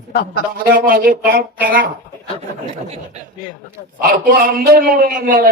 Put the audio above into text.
दादा, माझे काम करा. अरे, तो आमदार निवडून आणणार.